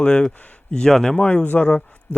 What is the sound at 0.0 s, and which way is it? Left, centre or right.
Speech, left.